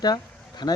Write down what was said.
থানায়।